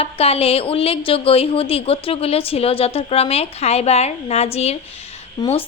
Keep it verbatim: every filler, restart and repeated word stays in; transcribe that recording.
কালে উল্লেখযোগ্য ইহুদি গোত্রগুলো ছিল যথাক্রমে খায়বার, নাজির, মুস।